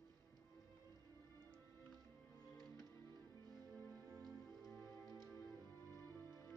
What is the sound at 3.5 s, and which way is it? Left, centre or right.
Music, right.